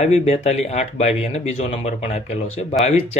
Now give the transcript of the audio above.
2242822 અને બીજો નંબર પણ આપેલો છે 22.